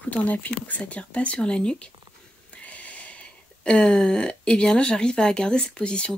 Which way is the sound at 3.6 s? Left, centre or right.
Centre.